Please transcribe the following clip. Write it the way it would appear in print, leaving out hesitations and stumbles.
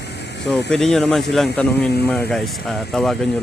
So pwede nyo naman silang tanungin mga guys, tawagan nyo.